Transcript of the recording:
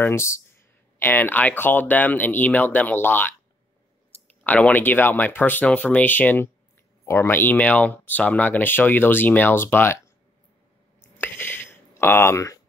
And I called them and emailed them a lot. I don't want to give out my personal information or my email, so I'm not going to show you those emails, but